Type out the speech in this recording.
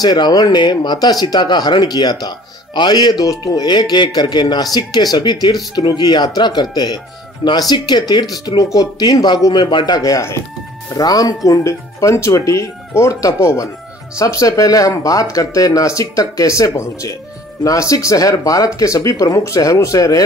से रावण ने माता सीता का हरण किया था। आइए दोस्तों, एक एक करके नासिक के सभी तीर्थ स्थलों की यात्रा करते हैं। नासिक के तीर्थ स्थलों को तीन भागों में बांटा गया है: रामकुंड, पंचवटी और तपोवन। सबसे पहले हम बात करते हैं नासिक तक कैसे पहुंचे। नासिक शहर भारत के सभी प्रमुख शहरों से रेल